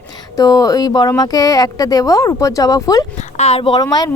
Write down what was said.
তো ওই বড় মাকে একটা দেবো রূপোর জবা ফুল। আর বড় মায়ের।